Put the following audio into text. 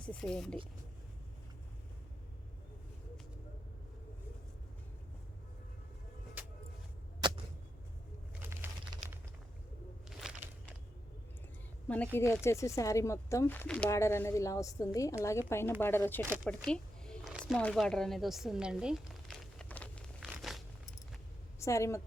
చేసేయండి. మనకి ఇది వచ్చేసి శారీ మొత్తం బార్డర్ అనేది ఇలా వస్తుంది. అలాగే పైన బార్డర్ వచ్చేటప్పటికి స్మాల్ బార్డర్ అనేది వస్తుందండి. శారీ మొత్తం.